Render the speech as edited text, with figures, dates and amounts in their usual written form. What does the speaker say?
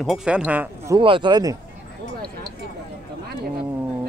650,000 สูงร้อยเท่าไหร่นี่ สูง 130 ประมาณนี้ครับ